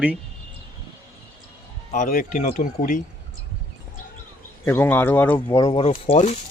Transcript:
আরও একটি নতুন কুড়ি এবং আরও আরও বড় বড় ফল।